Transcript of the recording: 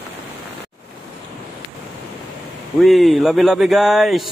Wih, labe-labe guys.